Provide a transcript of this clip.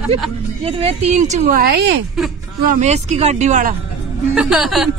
ये तो ये तीन चूहा है, ये वो हमेश की गाड़ी वाला।